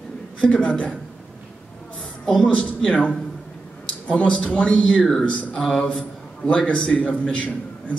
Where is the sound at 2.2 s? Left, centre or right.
Centre.